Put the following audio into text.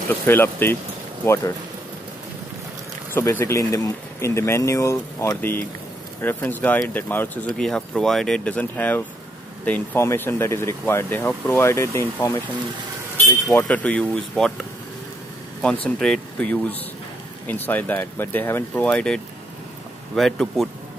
To fill up the water. So basically in the manual or the reference guide that Maruti Suzuki have provided doesn't have the information that is required. They have provided the information which water to use, what concentrate to use inside that, but they haven't provided where to put.